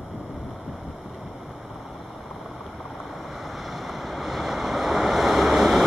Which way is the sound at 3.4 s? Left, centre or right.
Centre.